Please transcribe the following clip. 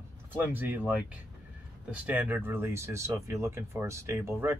flimsy like the standard releases. So if you're looking for a stable